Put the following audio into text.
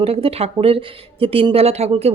ওটা কিন্তু ঠাকুরের যে তিন বেলা ঠাকুরকে।